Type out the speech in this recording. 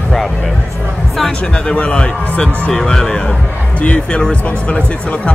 Proud of it. You mentioned that they were like sons to you earlier. Do you feel a responsibility to look